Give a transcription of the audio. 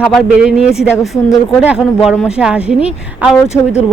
খাবার বেড়ে নিয়েছি দেখো সুন্দর করে, এখন বড় মশাই আসেনি, আর ওর ছবি তুলবো।